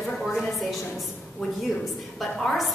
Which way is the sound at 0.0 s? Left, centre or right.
Centre.